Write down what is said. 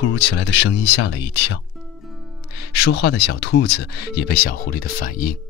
突如其来的声音吓了一跳，说话的小兔子也被小狐狸的反应。